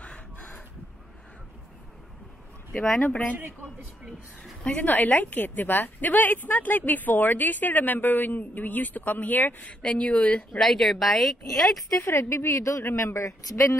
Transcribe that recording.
Diba, no, Brent? What should I call this place? I don't know, I like it, diba? Diba, it's not like before. Do you still remember when you used to come here? Then you ride your bike? Yeah, it's different. Maybe you don't remember. It's been